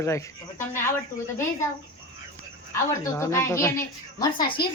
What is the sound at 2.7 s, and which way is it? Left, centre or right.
Speech, centre.